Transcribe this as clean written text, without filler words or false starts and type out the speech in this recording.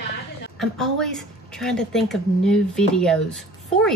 I'm always trying to think of new videos for